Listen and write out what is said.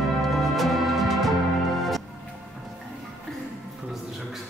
Close the jokes.